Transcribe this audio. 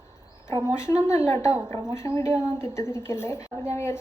പ്രൊമോഷനൊന്നും അല്ല കേട്ടോ, promotion video ഒന്നും തെറ്റിദ്ധരിക്കല്ലേ. അപ്പോൾ ഞാൻ വിചാരിച്ചു.